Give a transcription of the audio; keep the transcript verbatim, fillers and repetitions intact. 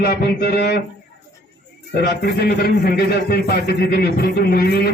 आपण तर रात्रीच्या मित्रांची संख्या जास्त आणि पहाटेची कमी, परंतु मोहिमेमध्ये.